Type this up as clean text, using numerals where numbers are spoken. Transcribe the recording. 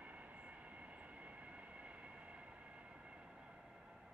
(no speech)